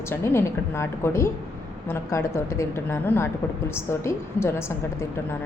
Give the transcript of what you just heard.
నేను ఇక్కడ నాటుకోడి మునక్కాడతోటి తింటున్నాను, నాటుకోడి పులుసుతోటి జొన్న సంకటి తింటున్నాను.